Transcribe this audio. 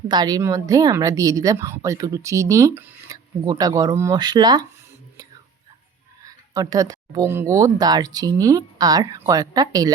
তারই মধ্যে আমরা দিয়ে দিলাম অল্প একটু চিনি, গোটা গরম মশলা, অর্থাৎ বঙ্গ, দারচিনি আর কয়েকটা এলাচ।